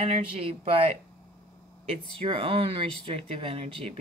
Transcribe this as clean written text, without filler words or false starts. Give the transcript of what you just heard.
Energy, but it's your own restrictive energy.